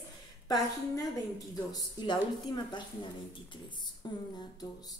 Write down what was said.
Página 22 y la última página 23. 1, 2,